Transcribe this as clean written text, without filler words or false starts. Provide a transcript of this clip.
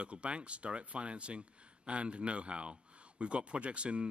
Local banks, direct financing, and know-how. We've got projects in